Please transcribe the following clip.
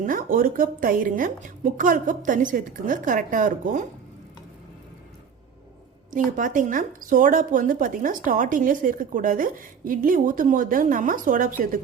1 cup தயிருங்க, 3/4 cup தண்ணி சேர்த்துக்குங்க, கரெக்டாக இருக்கும். நீங்கள் பார்த்தீங்கன்னா சோடாப்பு வந்து பார்த்தீங்கன்னா ஸ்டார்டிங்லேயே சேர்க்கக்கூடாது. இட்லி ஊற்றும் போது தான் நம்ம சோடாப்பு சேர்த்துக்கணும்.